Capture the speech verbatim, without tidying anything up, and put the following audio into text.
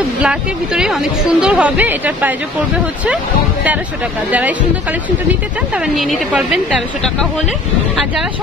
ব্ল্যাকের ভিতরে অনেক সুন্দর হবে। এটার প্রাইসও পড়বে হচ্ছে তেরোশো টাকা। যারা এই সুন্দর কালেকশনটা নিতে চান তারা নিয়ে নিতে পারবেন তেরোশো টাকা হলে। আর যারা